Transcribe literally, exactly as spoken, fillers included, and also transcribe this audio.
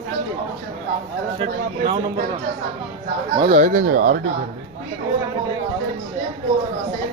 नाव number. माझं आहे त्यांच्या आर डी.